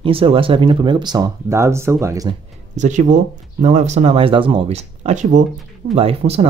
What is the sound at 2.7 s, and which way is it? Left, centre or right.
Speech, right.